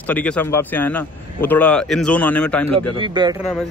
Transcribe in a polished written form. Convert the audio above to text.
तरीके से हम वापसी आए ना, वो थोड़ा इन जोन आने में टाइम लग गया था। बैठना मत।